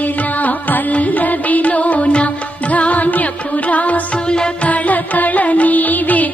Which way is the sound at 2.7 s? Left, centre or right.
Left.